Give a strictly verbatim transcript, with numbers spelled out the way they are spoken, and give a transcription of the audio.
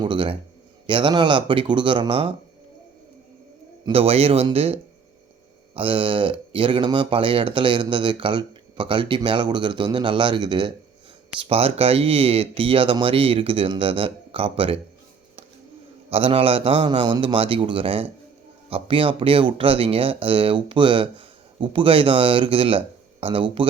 கொடுக்குறேன். எதனால் அப்படி கொடுக்குறேன்னா, இந்த ஒயர் வந்து அதை ஏற்கனவே பழைய இடத்துல இருந்தது கல் இப்போ கழட்டி மேலே கொடுக்குறது வந்து நல்லா இருக்குது. ஸ்பார்க் ஆகி தீயாத மாதிரி இருக்குது அந்த இதை காப்பரு. அதனால தான் நான் வந்து மாற்றி கொடுக்குறேன். அப்பயும் அப்படியே விட்றாதீங்க. அது உப்பு உப்பு காகிதம் இருக்குதுல்ல, அந்த உப்பு.